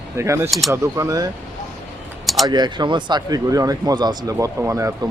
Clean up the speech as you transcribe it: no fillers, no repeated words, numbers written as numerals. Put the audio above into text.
এখানে সীসা দোকানে আগে এক সময় চাকরি করি, অনেক মজা আসলে, বর্তমানে এত।